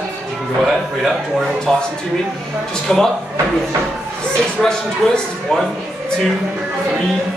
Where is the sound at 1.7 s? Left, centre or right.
Centre.